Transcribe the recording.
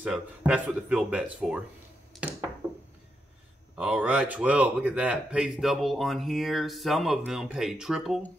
So that's what the Filbet's for. All right, 12, look at that. Pays double on here. Some of them pay triple.